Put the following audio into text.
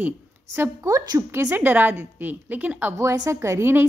सबको चुपके से डरा देती थी, लेकिन अब वो ऐसा कर ही नहीं।